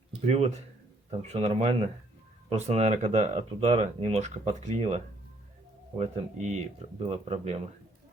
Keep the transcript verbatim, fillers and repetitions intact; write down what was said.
Привод, там все нормально. Просто, наверное, когда от удара немножко подклинило, в этом и была проблема.